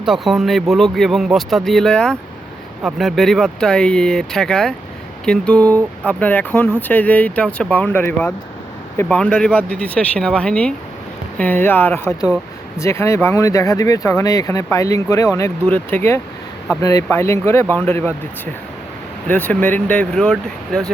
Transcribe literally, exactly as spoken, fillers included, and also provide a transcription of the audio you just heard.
তখন এই বলক এবং বস্তা দিয়ে লয়া আপনার বেড়িবাঁধটা এই ঠেকায়। কিন্তু আপনার এখন হচ্ছে যে এইটা হচ্ছে বাউন্ডারি বাঁধ, এই বাউন্ডারি বাঁধ দিতেছে সেনাবাহিনী। আর হয়তো যেখানে ভাঙনি দেখা দিবে তখনই এখানে পাইলিং করে অনেক দূরের থেকে আপনার এই পাইলিং করে বাউন্ডারি বাঁধ দিচ্ছে। এটা হচ্ছে marine drive road, এটা হচ্ছে।